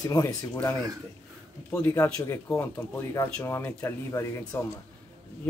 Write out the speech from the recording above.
Testimone sicuramente. Un po' di calcio che conta, un po' di calcio nuovamente a Lipari, che insomma.